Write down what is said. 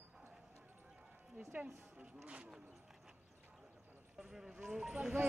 Distance. మీరు.